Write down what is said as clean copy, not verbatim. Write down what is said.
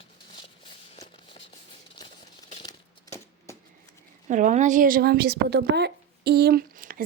Dobra, mam nadzieję, że Wam się spodoba i